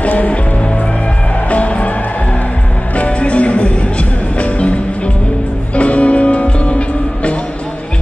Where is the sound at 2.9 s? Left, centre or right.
Left.